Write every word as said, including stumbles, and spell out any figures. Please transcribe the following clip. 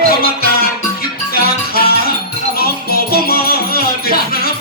กรรมการคิดการขาลองบอกว่ามาเด็กครับ